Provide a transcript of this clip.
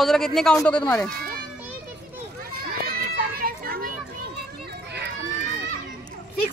जरा कितने काउंट हो गए तुम्हारे?